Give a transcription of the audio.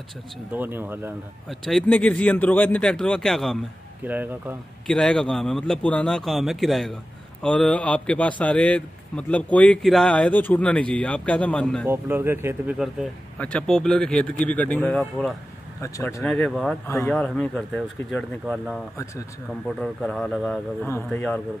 अच्छा। दो new Holland है। अच्छा, इतने कृषि यंत्रों का, इतने ट्रैक्टरों का क्या काम है? किराए का काम। किराए का काम है, मतलब पुराना काम है किराए का। और आपके पास सारे, मतलब कोई किराया आए तो छूटना नहीं चाहिए, आपका ऐसा मानना है? पॉपुलर के खेत भी करते हैं। अच्छा, पॉपुलर के खेत की भी कटिंग पूरे का पूरा। अच्छा। कटने के बाद तैयार हम ही करते हैं, उसकी जड़ निकालना। अच्छा। कंप्यूटर करहा लगा कर बिल्कुल तैयार कर।